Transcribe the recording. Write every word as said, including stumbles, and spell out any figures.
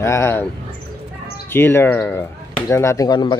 Yan. Chiller. Tignan natin kung ano.